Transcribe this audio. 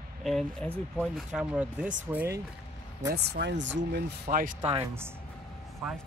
And as we point the camera this way, let's try and zoom in 5 times. 5.